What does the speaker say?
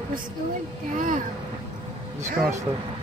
We're slowing down. Just going slow.